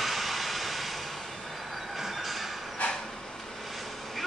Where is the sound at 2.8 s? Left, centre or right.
Left.